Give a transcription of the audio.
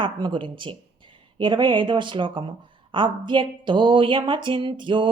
ఆత్మ గురించి. 25వ శ్లోకము. అవ్యక్తోయమచింత్యో.